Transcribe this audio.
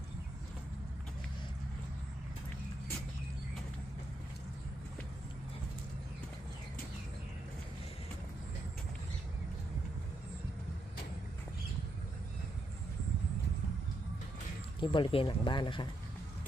นี่บริเวณหลังบ้านนะคะ